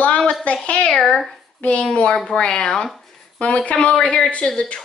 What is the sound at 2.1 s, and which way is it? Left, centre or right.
Speech, centre.